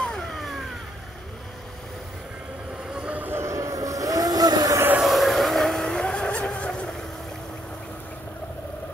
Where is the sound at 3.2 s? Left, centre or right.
Right.